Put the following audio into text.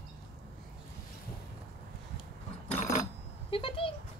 You got.